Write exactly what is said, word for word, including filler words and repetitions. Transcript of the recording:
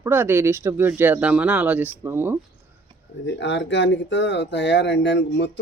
అది డిస్ట్రిబ్యూట్ చేద్దామని ఆలోచిస్తున్నాము. ఇది ఆర్గానిక్తో తయారండి అని మొత్తం.